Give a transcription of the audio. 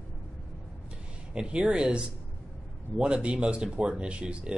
And here is one of the most important issues.